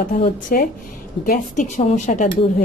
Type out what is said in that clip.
কথা হচ্ছে গ্যাস্ট্রিক সমস্যাটা দূর হয়ে।